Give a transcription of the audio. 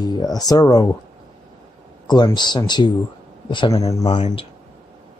A thorough glimpse into the feminine mind.